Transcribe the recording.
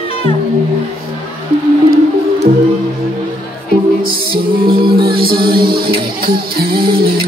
Xin bối rối ngày cứ thế.